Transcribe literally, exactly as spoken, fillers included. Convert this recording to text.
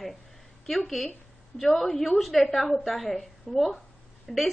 है, क्योंकि जो ह्यूज डेटा होता है वो।